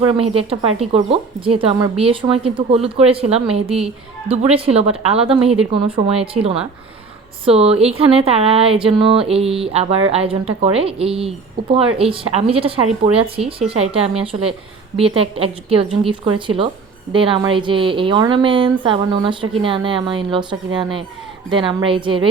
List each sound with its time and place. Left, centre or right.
0.0 s speech: right